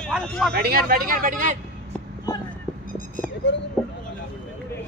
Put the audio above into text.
Batting hand, batting hand, batting hand.